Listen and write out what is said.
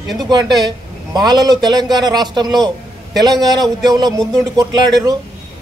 ఎందుకంటే మాలలు తెలంగాణ రాష్ట్రంలో తెలంగాణ ఉద్యమంలో ముందుండి కొట్లాడిర్రు.